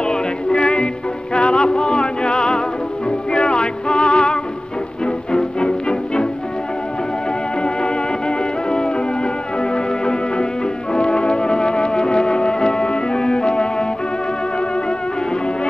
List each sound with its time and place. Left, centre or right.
0.0 s music: left
7.6 s music: left
10.9 s brass instrument: left